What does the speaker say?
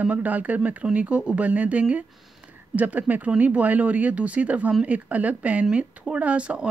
नमक डालकर मैक्रोनी को उबलने देंगे। जब तक मैक्रोनी बॉयल हो रही है, दूसरी तरफ हम एक अलग पैन में थोड़ा सा।